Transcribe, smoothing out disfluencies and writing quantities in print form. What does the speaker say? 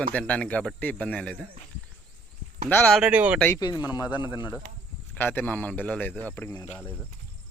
తినడానికి కాబట్టి ఇబ్బంది ఏం లేదు. ఇందాక ఆల్రెడీ ఒకటి అయిపోయింది, మన మదన్న తిన్నాడు. కాకపోతే మమ్మల్ని పిలవలేదు, అప్పటికి మేము రాలేదు.